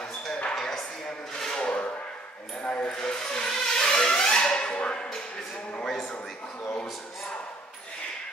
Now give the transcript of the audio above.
His head past the end of the door, and then I adjust him away from the door as it noisily closes.